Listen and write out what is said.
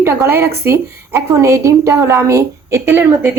ডিমটা গলায় রাখছি। এখন এই ডিমটা হলো আমি এই তেলের মধ্যে।